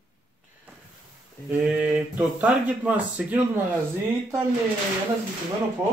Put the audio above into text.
Το target μας σε εκείνο το μαγαζί ήταν ένα συγκεκριμένο.